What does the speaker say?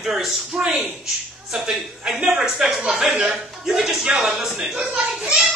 Very strange. Something I never expect from a vendor. You can just yell, I'm listening.